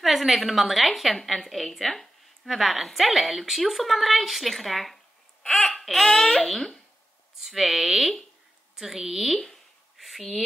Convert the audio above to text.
Wij zijn even een mandarijntje aan het eten. We waren aan het tellen, hè, Luxie? Hoeveel mandarijntjes liggen daar? 1, 2, 3, 4.